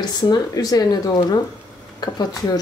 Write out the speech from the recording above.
Yarısını üzerine doğru kapatıyorum.